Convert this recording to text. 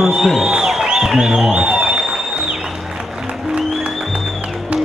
First dance of Man and Wife.